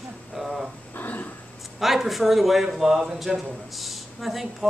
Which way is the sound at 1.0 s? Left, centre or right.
Left.